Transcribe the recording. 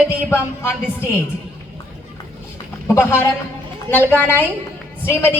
Deepam on the stage. ഉപഹാരം നൽകാനായി ശ്രീമതി.